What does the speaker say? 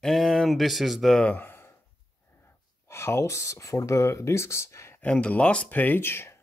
And this is the house for the discs. And the last page.